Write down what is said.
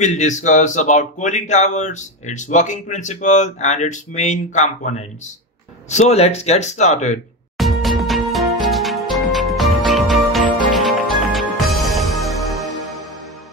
We'll discuss about cooling towers, its working principle and its main components. So let's get started.